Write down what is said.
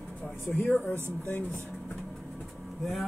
All right, so here are some things that